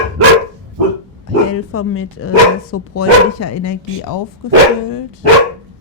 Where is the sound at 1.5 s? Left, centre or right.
Left.